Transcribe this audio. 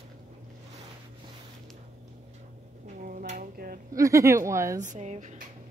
Oh, that was good. It was. Save.